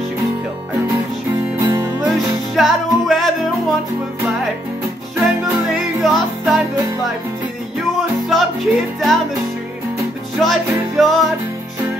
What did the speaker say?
Shoot to kill. I repeat, shoot to kill. In the shadow where there once was light, strangling all signs of life. It's either you or some kid down the street. The choice is yours.